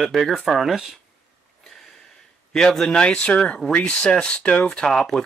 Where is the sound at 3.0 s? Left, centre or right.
Centre.